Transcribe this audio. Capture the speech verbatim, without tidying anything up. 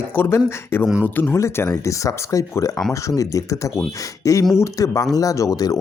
করবেন এবং নতুন হলে চ্যানেলটি সাবস্ক্রাইব করে আমার সঙ্গে দেখতে থাকুন এই মুহূর্তে বাংলা জগতের।